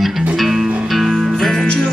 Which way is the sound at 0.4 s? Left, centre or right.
Centre.